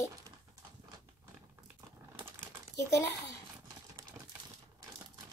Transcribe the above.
You're gonna.